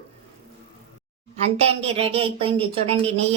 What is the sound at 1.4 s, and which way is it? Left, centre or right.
A woman's voice, right.